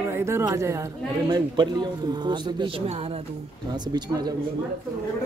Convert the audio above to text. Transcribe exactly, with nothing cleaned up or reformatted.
इधर आ जा यार। अरे मैं ऊपर लिया हूँ तुमको। हाँ, तो बीच में आ रहा तू। कहाँ से बीच में आ जाऊंगा मैं?